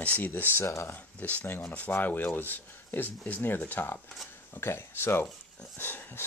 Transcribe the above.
I see this thing on the flywheel is near the top. Okay, so.